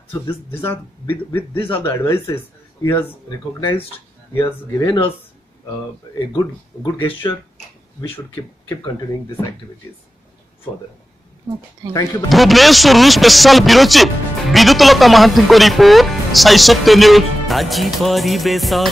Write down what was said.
So these are the advices he has recognized. He has given us a good gesture. We should keep continuing these activities further. Okay, thank you. Bhubaneswar special bureau chief Bidyutlata ମହାନ୍ତିଙ୍କ report, Sai Satya news. ଆଜି ପରିବେଶ।